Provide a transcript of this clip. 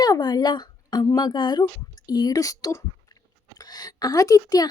వాళ్ళ అమ్మగారు ఏడుస్తూ ఆదిత్య.